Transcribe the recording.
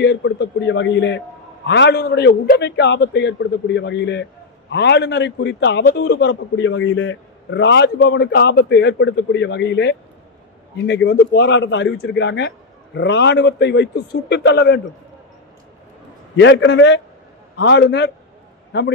ஏற்படுத்தக்கூடிய வகையிலே, ஆளுநருடைய உடைமைக்கு ஆபத்தை ஏற்படுத்தக்கூடிய வகையிலே, ஆளுநரை குறித்து அவதூறு பரப்பக்கூடிய வகையிலே, ராஜ்பவனுக்கு ஆபத்தை ஏற்படுத்தக்கூடிய வகையிலே இன்னைக்கு வந்து போராட்டத்தை அறிவிச்சிருக்கிறாங்க. ராணுவத்தை வைத்து சுட்டு தள்ள வேண்டும். ஏற்கனவே ஆளுநர் நம்முடைய